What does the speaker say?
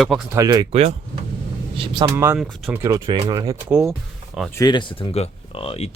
블랙박스 달려 있고요. 13만 9천 km 주행을 했고 GLS 등급.